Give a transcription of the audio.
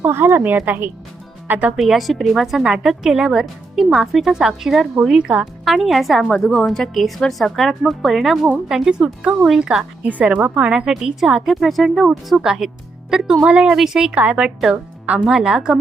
पाहायला मिळत आहे. आता प्रियाशी प्रेमाचं नाटक केल्यावर ती माफीचा साक्षीदार होईल का आणि याचा मधुभाऊंच्या केसवर सकारात्मक परिणाम होऊन त्यांची सुटका होईल का, हे सर्व पाहण्यासाठी चाहते प्रचंड उत्सुक आहेत. तर तुम्हाला याविषयी काय वाटतं, आम्हाला कमेंट.